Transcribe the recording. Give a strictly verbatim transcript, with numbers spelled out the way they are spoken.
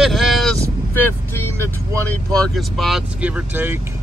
It has fifteen to twenty parking spots, give or take.